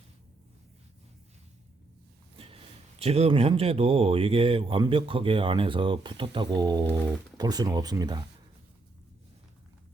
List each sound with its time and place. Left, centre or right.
2.3 s snort: right
3.0 s speech: right